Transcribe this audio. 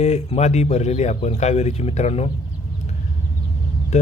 मादी भरलेली आहे आपण कावेरीची मित्रांनो.